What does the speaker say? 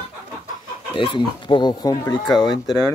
Es un poco complicado entrar.